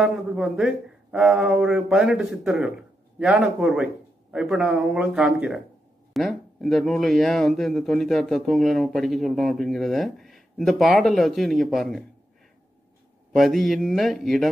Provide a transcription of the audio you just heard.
உதாரணத்துக்கு வந்து ஒரு 18 சித்தர்கள் ஞான கோர்வை இப்போ நான் உங்களுக்கு காமிக்கிறேன். இந்த நூலை ஏன் வந்து இந்த 96 தத்துவங்களை நம்ம படிக்க சொல்கிறோம் அப்படிங்கிறத இந்த பாடலை வச்சு நீங்கள் பாருங்கள். பதியின்ன இடம்.